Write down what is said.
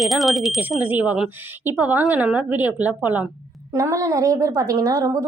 Notification receive ஆகும். இப்போ வாங்க நம்ம வீடியோக்குள்ளே போகலாம். நம்மள நிறைய பேர் பார்த்தீங்கன்னா ரொம்ப.